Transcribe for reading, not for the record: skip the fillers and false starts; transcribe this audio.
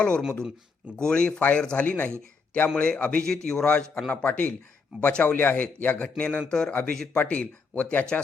रिव्हॉल्व्हरमधून गोळी फायर झाली नाही, त्यामुळे अभिजित युवराज अण्णा पाटील बचावले आहेत. या घटनेनंतर अभिजित पाटील व त्याच्या